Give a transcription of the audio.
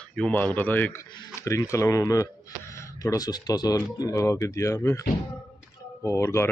यूँ मांग रहा था एक रिंकल, उन्होंने थोड़ा सस्ता सा लगा के दिया हमें। और।